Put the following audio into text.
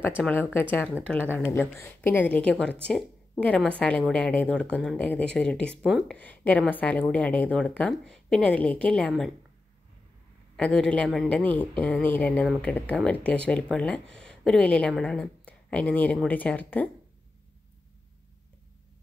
പച്ചമുളകൊക്കെ ചേർന്നിട്ടുള്ളതാണല്ലോ. പിന്നെ അതിലേക്ക് കുറച്ച് ഗരം മസാലയും കൂടി ആഡ് ചെയ്ത് കൊടുക്കുന്നുണ്ട്. ഏകദേശം 1 ടീസ്പൂൺ ഗരം മസാല കൂടി ആഡ് ചെയ്ത് കൊടുക്കാം. പിന്നെ അതിലേക്ക് ലെമൺ, അതൊരു ലെമണിന്റെ നീര് തന്നെ നമുക്കെടുക്കാം. അത്യാവശ്യം വലിപ്പമുള്ള ഒരു വലിയ ലെമണാണ്. അതിന്റെ നീരും കൂടി ചേർത്ത്.